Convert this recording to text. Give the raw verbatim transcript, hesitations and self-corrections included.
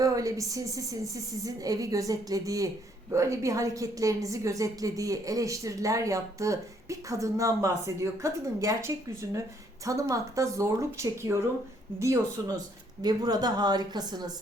Böyle bir sinsi sinsi sizin evi gözetlediği, böyle bir hareketlerinizi gözetlediği, eleştiriler yaptığı bir kadından bahsediyor. Kadının gerçek yüzünü tanımakta zorluk çekiyorum diyorsunuz ve burada harikasınız.